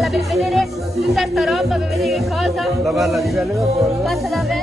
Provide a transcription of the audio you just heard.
Per vedere tutta sta roba, per vedere che cosa? La palla di pelle da pollo. Fatta da.